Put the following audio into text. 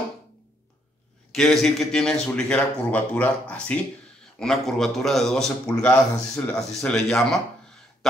Quiere decir que tiene su ligera curvatura así, una curvatura de 12 pulgadas, así se le llama.